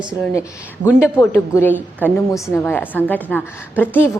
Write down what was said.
వయసులోనే గుండెపోటుకు గురై కన్నుమూసిన సంఘటన ప్రతి